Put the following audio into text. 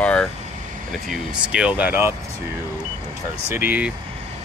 And if you scale that up to the entire city,